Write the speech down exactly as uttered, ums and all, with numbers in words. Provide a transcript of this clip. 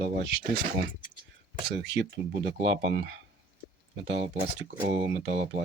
Давач тиску. Це вхід, тут буде клапан металопластик, о, металопластик.